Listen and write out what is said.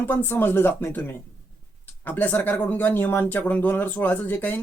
पण समजलं जात नाही तुम्ही. आपल्या सरकारकडून किंवा नियमांच्याकडून 2016चं जे काही.